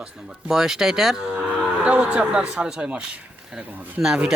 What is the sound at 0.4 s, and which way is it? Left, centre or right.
Speech, centre.